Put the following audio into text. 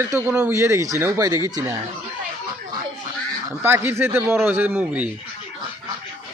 তো কোনো ইয়ে দেখেছি না, উপায় দেখেছি না। পাখির চাইতে বড় হয়েছে মুগরি।